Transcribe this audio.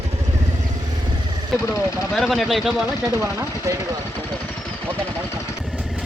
ఇప్పుడు మన భైరవకోన ఎట్లా, ఇటు పోవాలా, స్ట్రైట్ పోవాలన్నా? ఓకేనా, thanks.